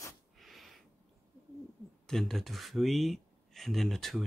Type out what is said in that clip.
Then the 3, and then the 2.